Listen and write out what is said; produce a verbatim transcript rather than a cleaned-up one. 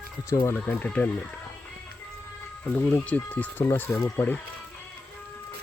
వచ్చే వాళ్ళకి ఎంటర్టైన్మెంట్. అందు గురించి తీస్తున్న శ్రమపడి.